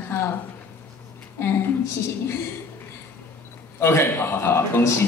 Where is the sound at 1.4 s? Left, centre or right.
Left.